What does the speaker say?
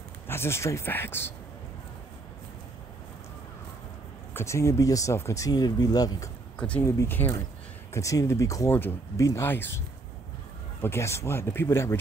That's just straight facts. Continue to be yourself. Continue to be loving. Continue to be caring. Continue to be cordial. Be nice. But guess what? The people that